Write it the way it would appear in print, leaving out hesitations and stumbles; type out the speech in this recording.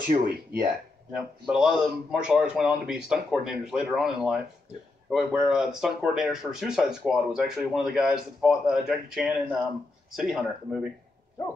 Chewie, yeah. Yeah, but a lot of the martial artists went on to be stunt coordinators later on in life. Yep. Where the stunt coordinator for Suicide Squad was actually one of the guys that fought Jackie Chan in City Hunter, the movie. Oh.